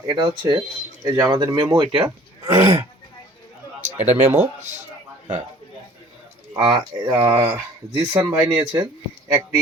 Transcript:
এটা হচ্ছে এই যে আমাদের মেমো, এটা এটা মেমো। হ্যাঁ, জিসান ভাই নিয়েছেন একটি।